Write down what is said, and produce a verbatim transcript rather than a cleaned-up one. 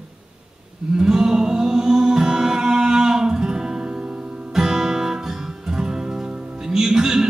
More than you could.